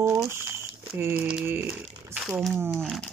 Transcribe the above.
Son